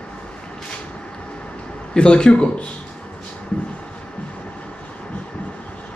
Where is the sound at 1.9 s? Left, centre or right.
Left.